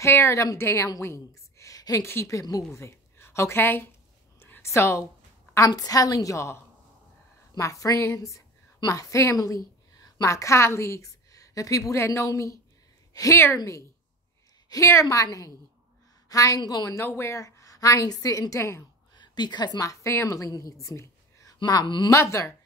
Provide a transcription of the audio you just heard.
Pair them damn wings and keep it moving, okay? So I'm telling y'all, my friends, my family, my colleagues, the people that know me, hear me. Hear my name. I ain't going nowhere. I ain't sitting down because my family needs me. My mother.